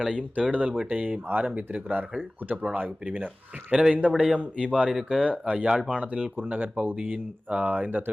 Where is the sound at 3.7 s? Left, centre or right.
Right.